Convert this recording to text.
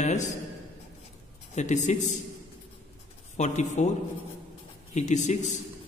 As 36, 44, 86.